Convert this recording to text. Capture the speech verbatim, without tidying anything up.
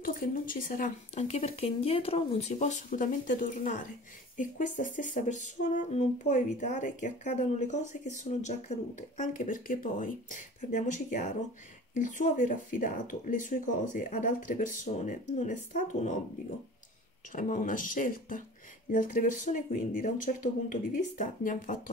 Che non ci sarà, anche perché indietro non si può assolutamente tornare e questa stessa persona non può evitare che accadano le cose che sono già accadute, anche perché poi, parliamoci chiaro, il suo aver affidato le sue cose ad altre persone non è stato un obbligo, cioè ma una scelta. Le altre persone quindi da un certo punto di vista gli hanno fatto